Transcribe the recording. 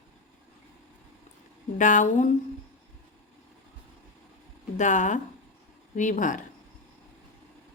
Down the river.